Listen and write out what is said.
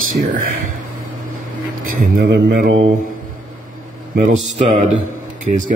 Here. Okay, another metal stud. Okay, it's got